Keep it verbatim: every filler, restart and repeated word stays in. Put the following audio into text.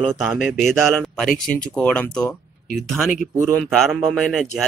తామే భేదాలను పరీక్షించుకోవడంతో యుద్ధానికి పూర్వం ప్రారంభమైన.